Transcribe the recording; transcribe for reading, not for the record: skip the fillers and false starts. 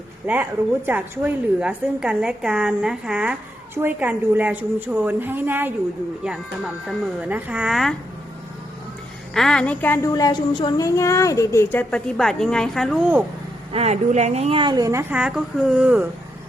และรู้จักช่วยเหลือซึ่งกันและกันนะคะ ช่วยกันดูแลชุมชนให้น่าอยู่อยู่อย่างสม่ำเสมอนะคะ ในการดูแลชุมชนง่าย ๆ เด็กๆจะปฏิบัติยังไงคะลูก ดูแลง่าย ๆเลยนะคะก็คือ